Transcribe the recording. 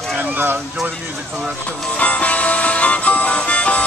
And enjoy the music for the rest of it.